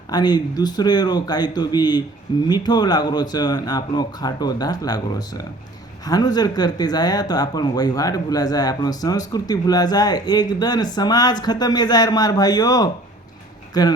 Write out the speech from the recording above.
आणि दुसरेरो काई तो भी मीठो लागरो छ अन आपणो खाटो दाख लागरो छ। हानू जर करते जाया तो आपण वहिवाट भुला जाय, आपणो संस्कृती भुला जाय, एक दन समाज खतम वे जाय मार भाईयो। कारण।